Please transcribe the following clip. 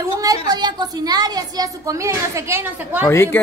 Según él podía cocinar y hacía su comida y no sé qué y no sé cuánto. Oí que